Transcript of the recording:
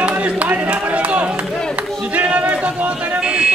Няма нищо, айде, няма нищо! Не дигай навежда главата, няма нищо!